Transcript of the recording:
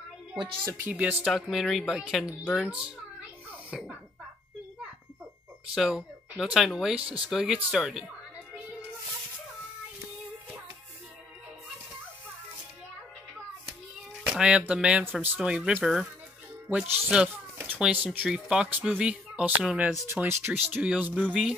which is a PBS documentary by Ken Burns. So, no time to waste, let's go get started. I have The Man from Snowy River, which is a 20th Century Fox movie, also known as 20th Century Studios movie.